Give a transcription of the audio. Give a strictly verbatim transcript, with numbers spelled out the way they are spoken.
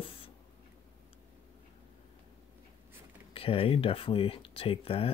Okay, definitely take that.